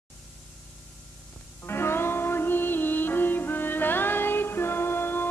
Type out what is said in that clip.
コーヒーブライト。